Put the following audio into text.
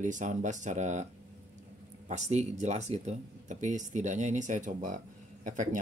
Soundbar secara pasti jelas gitu, tapi setidaknya ini saya coba efeknya.